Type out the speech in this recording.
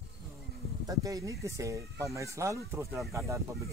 Tate ini kese, Pak Mai selalu terus dalam keadaan.